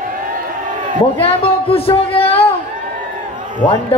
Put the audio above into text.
मोगैम्बो खुश हो गया।